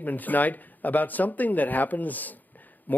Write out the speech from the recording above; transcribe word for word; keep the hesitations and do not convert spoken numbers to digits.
Tonight about something that happens.